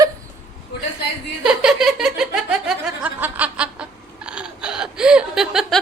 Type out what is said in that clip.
ওটা স্লাইস দিয়ে দাও।